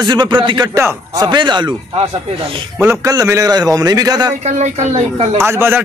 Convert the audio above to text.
रुपये प्रति कट्टा सफेद आलू। हाँ, सफेद आलू। मतलब कल हमें लग रहा है भाव में नहीं बिका था। कल नहीं, कल नहीं, कल। आज बाजार।